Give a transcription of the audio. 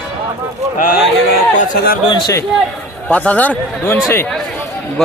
हा गेला 5200. 5000 200.